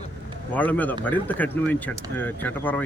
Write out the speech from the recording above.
వాళ్ళ మీద మరింత కఠినమైన చట్టపరమైన.